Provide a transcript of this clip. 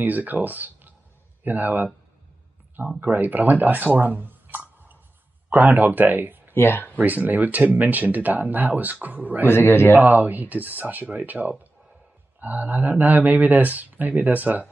Musicals, you know, aren't great. But I saw Groundhog Day. Yeah. Recently with Tim Minchin did that, and that was great. Was it good? Yeah. Oh, he did such a great job. And I don't know, maybe there's a.